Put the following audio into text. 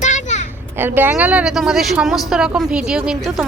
আর ব্যাঙ্গালোরে তোমাদের সমস্ত রকম ভিডিও কিন্তু।